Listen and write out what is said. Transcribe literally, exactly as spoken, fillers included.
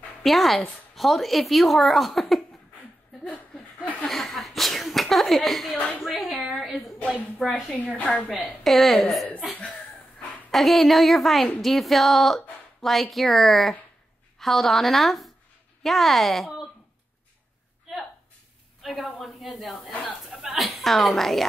Yes. Hold, if you hold on. You got it. I feel like my hair is like brushing your carpet. It is. It is. Okay, no, you're fine. Do you feel like you're held on enough? Yeah. Oh, yep. I got one hand down and that's about it. Oh my God.